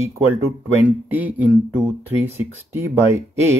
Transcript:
Equal to 20 into 360 by 8.